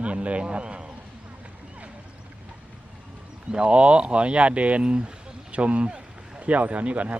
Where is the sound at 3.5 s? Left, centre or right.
Right.